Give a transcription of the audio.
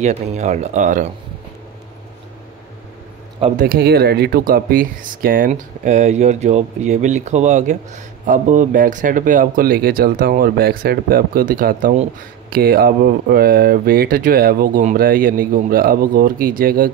या नहीं आ रहा। अब देखेंगे ready to copy scan your job, ये भी लिखा हुआ आ गया। अब बैक साइड पे आपको लेके चलता हूँ और बैक साइड पे आपको दिखाता हूँ कि अब वेट जो है वो घूम रहा है या नहीं घूम रहा। अब गौर कीजिएगा।